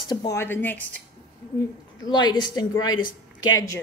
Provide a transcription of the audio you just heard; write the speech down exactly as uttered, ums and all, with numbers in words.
To buy the next latest and greatest gadget.